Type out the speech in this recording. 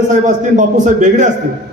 साहेब असतील, बापूसाहेब भेगडे असतील.